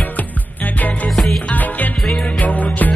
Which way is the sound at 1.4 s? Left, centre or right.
Left.